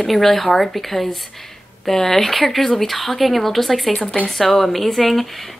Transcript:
Hit me really hard because the characters will be talking and they'll just like say something so amazing.